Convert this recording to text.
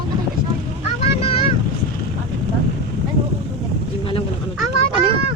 Awa na! Ano ulo niya? Yun nga lang, walang ano dito. Awa na!